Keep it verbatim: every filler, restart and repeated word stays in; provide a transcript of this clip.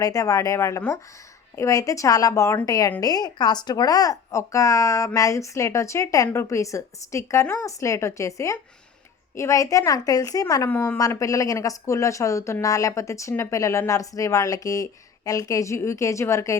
అయితే వాడేవాళ్ళము. ఇవైతే చాలా బాగుంటాయండి. కాస్ట్ కూడా ఒక మ్యాజిక్ స్లేట్ వచ్చి ten rupees, stick అను స్లేట్ వచ్చేసి. ఇవైతే నాకు తెలిసి మనము మన పిల్లలు కనుక స్కూల్లో చదువుతున్నా, లేకపోతే చిన్న పిల్లలు నర్సరీ వాళ్ళకి, ఎల్కేజీ యూకేజీ వరకు.